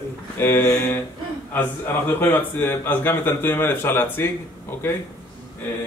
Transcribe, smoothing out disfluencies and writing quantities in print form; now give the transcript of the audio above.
אז אנחנו יכולים, אז גם את הנתונים האלה אפשר להציג, אוקיי?